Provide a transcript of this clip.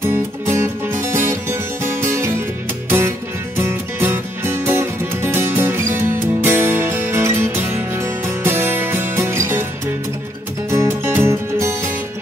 (no speech)